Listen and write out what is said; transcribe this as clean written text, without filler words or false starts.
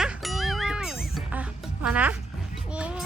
นี่ให้ อ่ะมานะ นี่